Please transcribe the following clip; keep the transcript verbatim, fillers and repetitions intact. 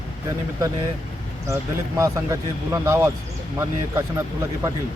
त्यानिमित्ताने अ, दलित महासंघाचे बुलंद आवाज माननीय काशीनाथ पुलाके पाटील.